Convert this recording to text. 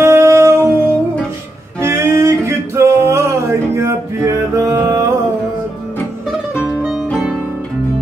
E que tenha piedade.